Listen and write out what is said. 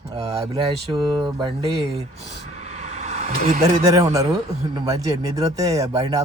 అభిలాష్ బండి ఇద్దరిద్దరే ఉన్నారు. మంచి నిద్ర వస్తే బండి.